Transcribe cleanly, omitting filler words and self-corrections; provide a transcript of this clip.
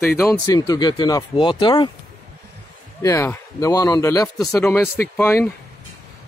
They don't seem to get enough water. Yeah, the one on the left is a domestic pine.